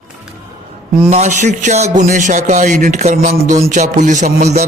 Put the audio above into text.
नाशिकच्या गुन्हे शाखा युनिट क्रमांक 2च्या पोलीस अंमलदार.